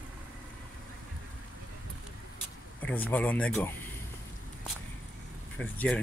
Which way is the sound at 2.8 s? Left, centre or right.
Centre.